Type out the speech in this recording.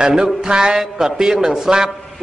អនុថែក៏ទៀងនឹងស្លាប់។